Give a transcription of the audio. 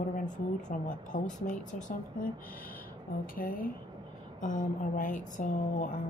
Ordering food from what, Postmates or something? Okay. All right. So.